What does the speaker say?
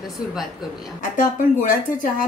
तर सुरुवात करूया. आता आपण गुळाचा चहा.